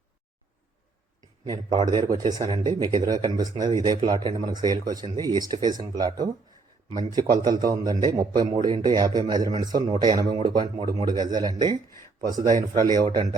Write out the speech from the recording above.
నేను ప్లాట్ దగ్గరకు వచ్చేసానండి. మీకు ఎదురుగా కనిపిస్తుంది కదా, ఇదే ప్లాట్ అండి మనకు సేల్కి వచ్చింది. East facing plot, మంచి కొలతలతో ఉందండి. 33 x 50 measurements, 183.33 గజాలండి. వసుధ ఇన్ఫ్రా లేఅవుట్ అంటారు.